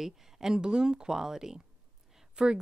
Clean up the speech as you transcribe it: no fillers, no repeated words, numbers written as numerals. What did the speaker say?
and bloom quality. For